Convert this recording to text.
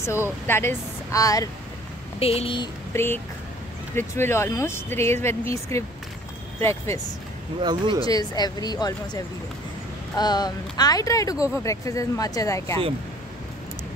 So that is our daily break ritual almost. The days when we skip breakfast, which is almost every day. I try to go for breakfast as much as I can. Same.